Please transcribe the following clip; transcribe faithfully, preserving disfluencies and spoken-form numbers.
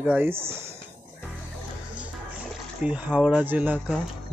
Guys, ये हावड़ा जिला का।